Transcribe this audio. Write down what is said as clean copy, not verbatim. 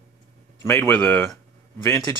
It's made with a vintage